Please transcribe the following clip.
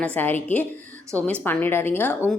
சாரீக்கு. So miss பண்ணிடாதீங்க.